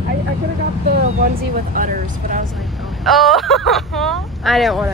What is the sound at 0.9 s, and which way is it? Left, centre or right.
Speech, right.